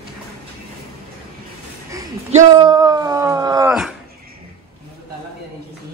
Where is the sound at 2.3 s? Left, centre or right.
Centre.